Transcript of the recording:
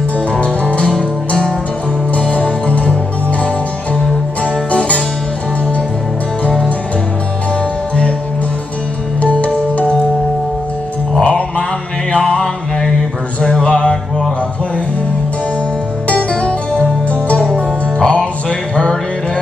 All my neon neighbors, they like what I play, 'cause they've heard it.